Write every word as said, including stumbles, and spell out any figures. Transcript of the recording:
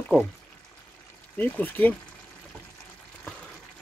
И куски.